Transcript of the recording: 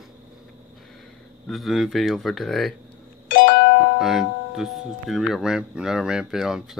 This is the new video for today. And this is gonna be a ramp, not a ramp video. I'm